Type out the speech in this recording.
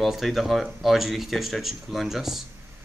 Baltayı daha acil ihtiyaçlar için kullanacağız.